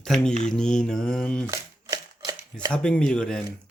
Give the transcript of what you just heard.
비타민 E는 400mg.